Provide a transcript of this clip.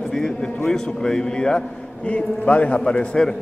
Destruir su credibilidad y va a desaparecer.